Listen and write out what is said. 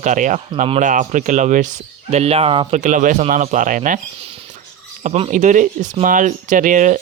അറിയാം, നമ്മുടെ African lovers, ഇതെല്ലാം ആഫ്രിക്കൻ ലവേഴ്സ് എന്നാണ് പറയുന്നത്. അപ്പം ഇതൊരു സ്മാൾ ചെറിയൊരു.